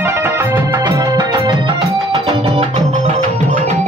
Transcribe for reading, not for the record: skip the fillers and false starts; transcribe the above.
(no speech)